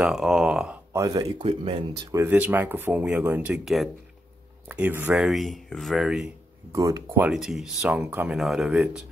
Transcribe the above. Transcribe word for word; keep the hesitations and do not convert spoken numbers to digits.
Or other equipment. With this microphone, we are going to get a very, very good quality sound coming out of it.